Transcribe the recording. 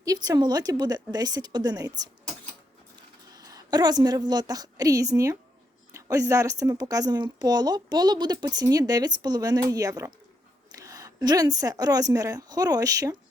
І в цьому лоті буде 10 одиниць. Розміри в лотах різні. Ось зараз це ми показуємо поло. Поло буде по ціні 9,5 євро. Джинси розміри хороші.